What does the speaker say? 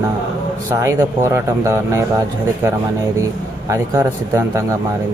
సాయుధ పోరాటం ద్వారానే రాజ్యాధికారం అనేది అధికార సిద్ధాంతంగా మారింది.